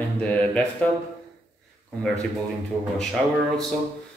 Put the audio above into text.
And the bathtub, convertible into a shower also.